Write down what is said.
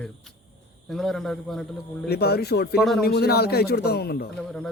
നിങ്ങൾ 2018 പുള്ളി ഇപ്പൊ ആ ഒരു ഷോർട്ട് ഫിലിം ഉണ്ണി മുകുന്ദൻ ആൾക്ക് അയച്ചു കൊടുത്താൽ തോന്നുന്നുണ്ടോ? അല്ല.